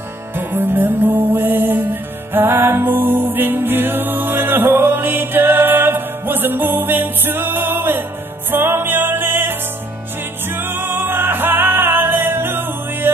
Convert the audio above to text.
But remember when I moved in you and the holy dove was a moving to it. From your lips she drew a hallelujah.